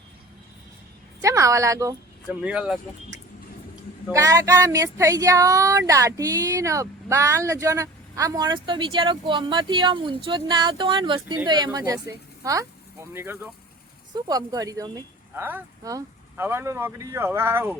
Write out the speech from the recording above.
ચમ આવા લાગો? ચમ નહીં હાલ લાગતો? કાળા કાળા મેસ થઈ ગયા હો, દાઢી ને બાલ ને જો ને. આ માણસ તો બિચારો કોમમાંથી આમ ઊંચો જ ના આવતો હોય ને, વસ્તી તો એમ જ હશે. હા. કોમ નહીં કરતો? શું કોમ કરી તમે? હા. હા. હવાનો નોકરી ગયો, હવે આવ્યો.